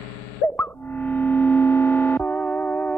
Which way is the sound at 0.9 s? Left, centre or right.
Left.